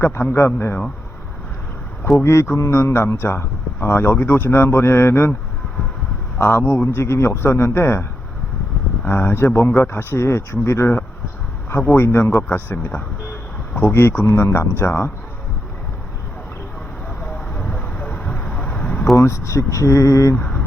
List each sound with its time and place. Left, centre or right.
0.0 s a man's voice: left
2.1 s a man's voice: left
6.4 s a man's voice: left
9.0 s a man's voice: left
11.9 s a man's voice: left
12.4 s a man's voice: left
17.5 s vehicle: centre
18.4 s a sound: centre
19.1 s speech: left